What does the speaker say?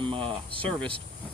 Serviced.